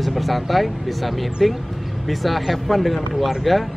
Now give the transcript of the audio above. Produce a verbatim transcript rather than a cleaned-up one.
Bisa bersantai, bisa meeting, bisa have fun dengan keluarga.